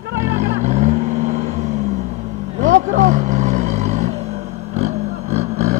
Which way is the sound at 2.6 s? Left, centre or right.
Right.